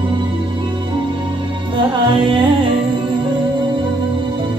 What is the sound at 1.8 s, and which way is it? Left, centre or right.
Music, centre.